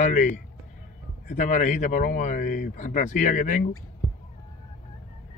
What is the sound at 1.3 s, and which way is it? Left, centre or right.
Speech, left.